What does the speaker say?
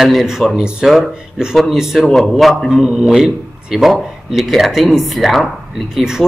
ال fournisseur. ال fournisseur وهو الممول، c'est bon، اللي كيعطيني السلعة، اللي.